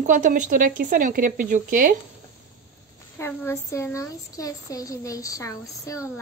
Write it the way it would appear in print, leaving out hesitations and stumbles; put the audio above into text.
Enquanto eu misturo aqui, Sarinha, eu queria pedir o quê? Pra você não esquecer de deixar o seu